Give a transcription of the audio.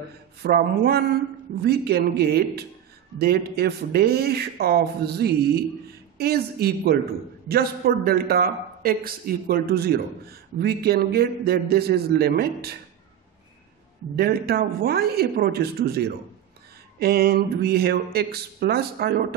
From 1 we can get that f dash of z is equal to, just put delta x equal to 0, we can get that this is limit delta y approaches to 0, and we have x plus iota.